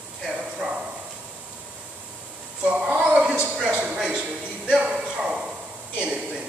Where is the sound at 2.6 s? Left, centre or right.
Right.